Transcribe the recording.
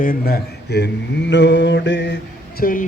എന്നോട്.